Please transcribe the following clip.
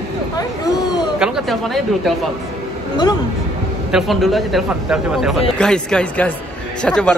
Aduh. Kalau nggak telepon aja dulu, telepon. Belum. Telepon dulu aja, telepon. Coba telepon. Guys, guys, guys. Saya coba.